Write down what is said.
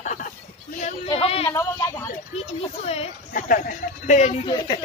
မလုံးနဲ့ ဟုတ်ပြီနှလုံးလုံးရိုက်တာလေ ဒီအနီဆွဲ ဟေးအနီဆွဲ။